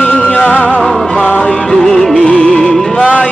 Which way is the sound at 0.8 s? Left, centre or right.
Centre.